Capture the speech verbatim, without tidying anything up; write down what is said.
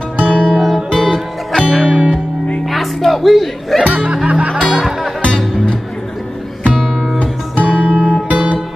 I smell weed.